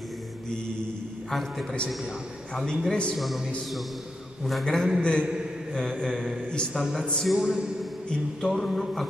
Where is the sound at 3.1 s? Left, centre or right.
Centre.